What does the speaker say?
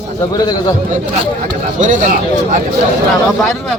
যা, বলে দেখে যা।